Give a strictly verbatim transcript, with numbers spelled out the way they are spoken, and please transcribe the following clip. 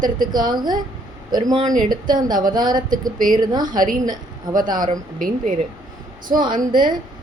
பெருமான் எடுத்த அந்த அவதாரத்துக்கு பேர் தான் ஹரி அவதாரம் அப்படின்னு பேர். ஸோ அந்த.